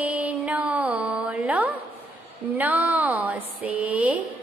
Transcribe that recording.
ન લ ન સે.